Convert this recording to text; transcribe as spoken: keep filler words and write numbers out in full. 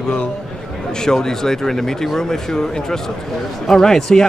We'll show these later in the meeting room if you're interested. All right, so you have.